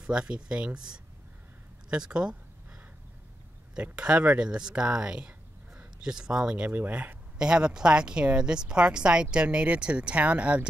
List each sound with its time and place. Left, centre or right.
0.0 s speech: centre
3.7 s speech: centre